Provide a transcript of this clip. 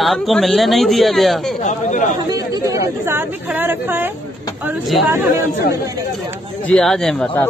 आपको मिलने नहीं दिया गया। हमें इतनी देर इंतजार में खड़ा रखा है और उसके बाद हमें उनसे मिलने नहीं दिया। जी आ जाए बता।